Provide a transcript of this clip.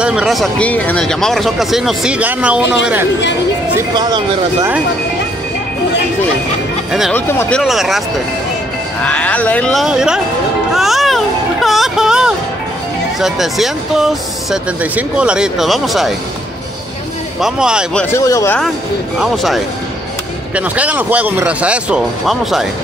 Mi raza, aquí en el llamado Resort Casino sí gana uno, miren. Sí paga, mi raza, ¿eh? Sí. En el último tiro lo agarraste. Ah, Leila, mira. Ah, 775 dolaritos. Vamos ahí. Vamos ahí. Sigo yo, ¿verdad? Vamos ahí. Que nos caigan los juegos, mi raza, eso. Vamos ahí.